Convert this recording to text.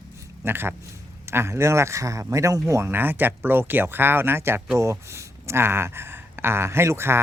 นะครับ เรื่องราคาไม่ต้องห่วงนะ จัดโปรเกี่ยวข้าวนะ จัดโปร ให้ลูกค้า